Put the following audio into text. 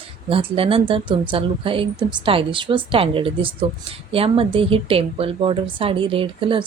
घातल्यानंतर तुमचा लुक हा एकदम स्टायलिश व स्टँडर्ड दिसतो. यामध्ये ही temple border sari red colour.